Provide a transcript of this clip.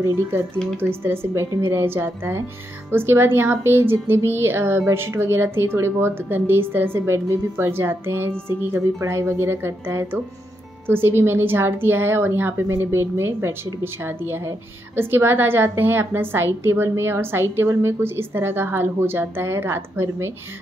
Ready करती हूँ तो इस तरह से बेड में रह जाता है। उसके बाद यहाँ पे जितने भी बेडशीट वगैरह थे थोड़े बहुत गंदे इस तरह से बेड में भी पड़ जाते हैं, जैसे कि कभी पढ़ाई वगैरह करता है तो उसे भी मैंने झाड़ दिया है और यहाँ पे मैंने बेड में बेडशीट बिछा दिया है। उसके बाद आ जाते हैं अपना साइड टेबल में, और साइड टेबल में कुछ इस तरह का हाल हो जाता है रात भर में।